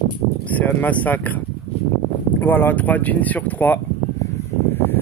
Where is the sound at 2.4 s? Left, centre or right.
Left.